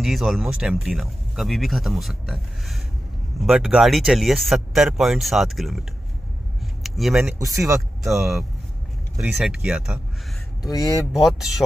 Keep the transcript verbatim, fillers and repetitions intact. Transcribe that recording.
Is almost empty now, कभी भी ख़त्म हो सकता है। बट गाड़ी चली है सत्तर पॉइंट सात किलोमीटर। ये मैंने उसी वक्त रीसेट किया था। तो ये बहुत।